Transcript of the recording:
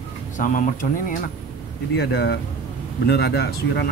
Sama merconnya ini enak. Jadi ada bener ada suiran.